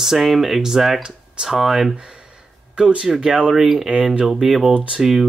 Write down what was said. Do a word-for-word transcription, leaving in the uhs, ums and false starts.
Same exact time. Go to your gallery and you'll be able to